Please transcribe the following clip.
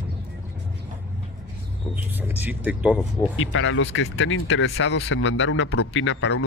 Con su salsita y todo. Uf. Y para los que estén interesados en mandar una propina para uno